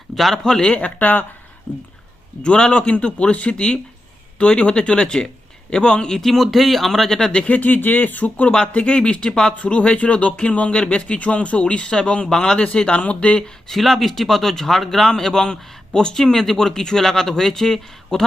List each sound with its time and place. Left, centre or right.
0.1 s a sound: centre
0.4 s a man's voice: centre
0.8 s speech: left
2.4 s a man's voice: centre
6.2 s speech: centre
7.4 s speech: left
8.5 s speech: left
13.7 s a man's voice: centre